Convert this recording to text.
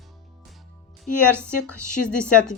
Персик 68.